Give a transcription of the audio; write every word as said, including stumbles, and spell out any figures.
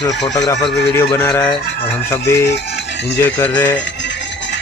Photographer भी video बना रहा है और हम सब भी एंजॉय कर रहे हैं।